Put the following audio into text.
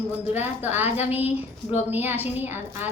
বন্ধুরা, তো আজ আমি ব্লগ নিয়ে আসিনি। আর আজ